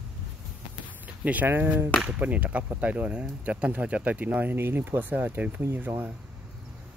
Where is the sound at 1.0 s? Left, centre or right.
Centre.